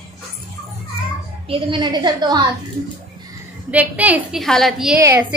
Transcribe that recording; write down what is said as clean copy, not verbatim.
ये तो मिनट इधर दो हाथ, देखते हैं इसकी हालत। ये ऐसे।